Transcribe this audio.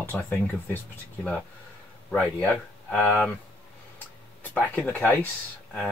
I think, of this particular radio. It's back in the case.